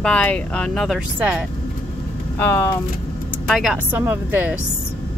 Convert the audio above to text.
Buy another set. I got some of this.